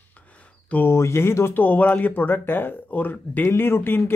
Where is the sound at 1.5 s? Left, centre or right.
Left.